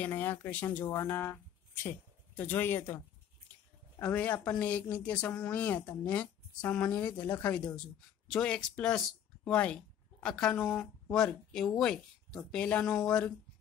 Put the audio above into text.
અને આ ક્વેશ્ચન જોવાના છે. તો જોઈએ તો હવે આપણને એક નિત્ય સમૂહ અહીંયા તમને સામાન્ય રીતે લખાવી દઉં છું. જો x plus Y આખાનો વર્ગ એવું હોય તો પહેલાંનો વર્ગ.